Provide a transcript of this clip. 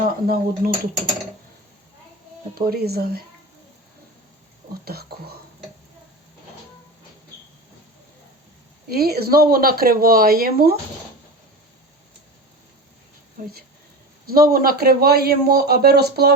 На одну тут порізали. Отаку. І знову накриваємо. Ось. Знову накриваємо, аби розплавився.